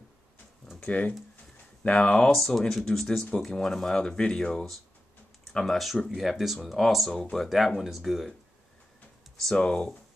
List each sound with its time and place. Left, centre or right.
0.7 s speech: left
2.3 s speech: centre
3.1 s speech: left
6.0 s speech: centre
9.6 s speech: centre